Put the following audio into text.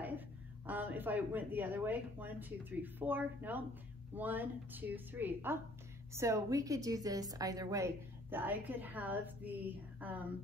If I went the other way, 1, 2, 3, 4, no, 1, 2, 3. Oh, so we could do this either way, that I could have the